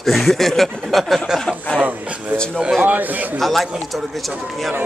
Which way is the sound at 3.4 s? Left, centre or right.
Centre.